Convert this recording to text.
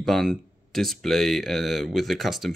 Band display with the custom